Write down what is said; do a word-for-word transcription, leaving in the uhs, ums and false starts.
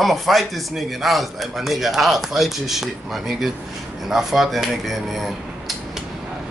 I'ma fight this nigga. And I was like, my nigga, I'll fight your shit, my nigga. And I fought that nigga, and then.